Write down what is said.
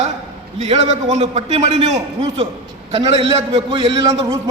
ಇಲ್ಲಿ ಹೇಳಬೇಕು, ಒಂದು ಪಟ್ಟಿ ಮಾಡಿ ನೀವು ರೂಲ್ಸು. ಕನ್ನಡ ಎಲ್ಲಿ ಹಾಕಬೇಕು, ಎಲ್ಲಿಲ್ಲ ಅಂತ ರೂಲ್ಸ್.